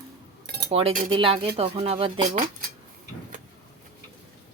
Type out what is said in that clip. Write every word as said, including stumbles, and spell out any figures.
পরে যদি লাগে তখন আবার দেব।